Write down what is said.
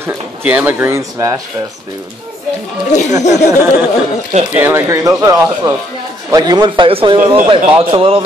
Gamma Green Smash Fest, dude. Gamma Green, those are awesome. Like, you wouldn't fight with somebody with those, like, box a little.